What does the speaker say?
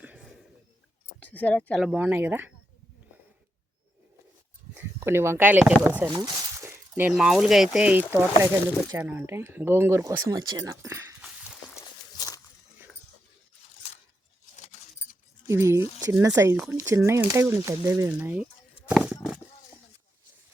చూసారా, చాలా బాగున్నాయి కదా. కొన్ని వంకాయలు అయితే కోసాను. నేను మామూలుగా అయితే ఈ తోటలోకి ఎందుకు వచ్చాను అంటే గోంగూర కోసం వచ్చాను. ఇవి చిన్న సైజు, కొన్ని చిన్నవి ఉంటాయి, కొన్ని పెద్దవి ఉన్నాయి.